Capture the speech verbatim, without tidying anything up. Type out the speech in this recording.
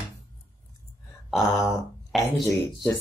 Uh, energy just.